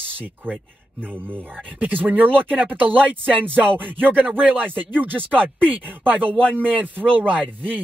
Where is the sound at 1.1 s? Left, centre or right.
Right.